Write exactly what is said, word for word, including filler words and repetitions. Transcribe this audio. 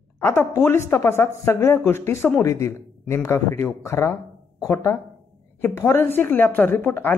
आता पोलीस तपासात सगळ्या गोष्टी समोर येतील. नेमका व्हिडिओ खरा खोटा हे फॉरेन्सिक लॅबचा रिपोर्ट.